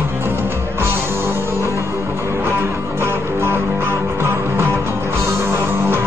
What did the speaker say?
(no speech)